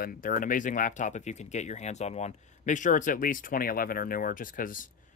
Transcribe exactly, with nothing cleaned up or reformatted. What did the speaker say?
And they're an amazing laptop if you can get your hands on one. Make sure it's at least twenty eleven or newer, just 'cause